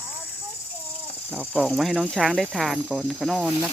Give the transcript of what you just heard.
เรากล่องไว้ให้น้องช้างได้ทานก่อนเขานอนนะ